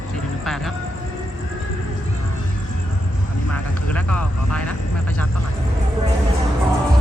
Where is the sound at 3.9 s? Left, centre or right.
Centre.